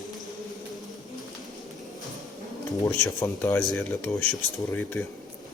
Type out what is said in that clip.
Творча фантазія для того, щоб створити.